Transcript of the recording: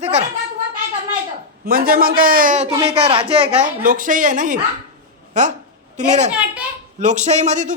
ते करा. तुम्हाला काय करणार आहे तर? म्हणजे मग काय तुम्ही काय राजे आहे काय? लोकशाही आहे ना ही? हा, तुम्ही ते वाटते? लोकशाहीमध्ये तुम्ही.